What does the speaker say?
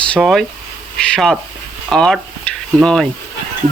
6, 7, 8, 9।